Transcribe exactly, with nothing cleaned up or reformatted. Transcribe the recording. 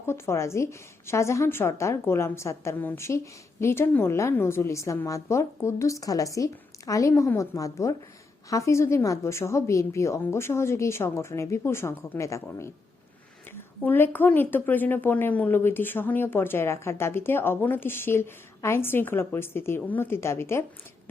শওকত ফরাজি, শাহজাহান সর্দার, গোলাম সাত্তার মুন্সি, লিটন মোল্লা, নজরুল ইসলাম মাতবর, কুদ্দুস খালাসি, আলী মোহাম্মদ মাতবর, হাফিজউদ্দিন মাতবর সহ বিএনপি অঙ্গ সহযোগী সংগঠনের বিপুল সংখ্যক নেতাকর্মী। উল্লেখ্য, নিত্য প্রয়োজনীয় পণ্যের মূল্যবৃদ্ধি সহনীয় পর্যায়ে রাখার দাবিতে, অবনতিশীল আইন শৃঙ্খলা পরিস্থিতির উন্নতির দাবিতে।